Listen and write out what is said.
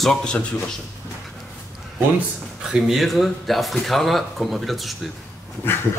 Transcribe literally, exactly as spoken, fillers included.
Besorgt euch einen Führerschein. Und Premiere, der Afrikaner kommt mal wieder zu spät.